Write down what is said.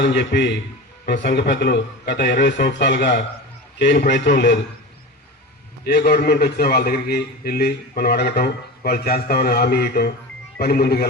అని చెప్పి మన సంఘ పెద్దలు గత 20 సంవత్సరాలుగా చేయని ప్రయత్నం లేదు. ఏ గవర్నమెంట్ వచ్చినా వాళ్ళ దగ్గరికి వెళ్ళి మనం అడగటం, వాళ్ళు చేస్తామని హామీ ఇవ్వటం, పని ముందుకు.